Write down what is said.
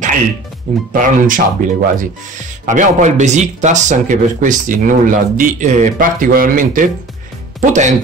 Impronunciabile quasi. Abbiamo poi il Besiktas, anche per questi nulla di particolarmente potente.